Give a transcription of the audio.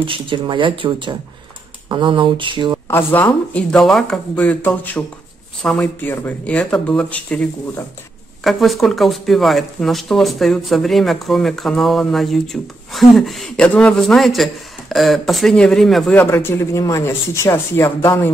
Учитель, моя тетя. Она научила азам и дала как бы толчок, самый первый. И это было в 4 года. Как вы сколько успевает, на что остается время, кроме канала на YouTube? Я думаю, вы знаете, последнее время вы обратили внимание, сейчас я в данный